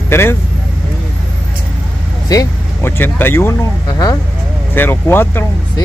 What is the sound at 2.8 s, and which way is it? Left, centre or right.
Speech, left.